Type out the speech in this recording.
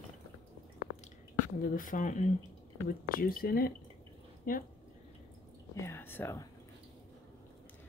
A little fountain with juice in it. Yep. Yeah, so.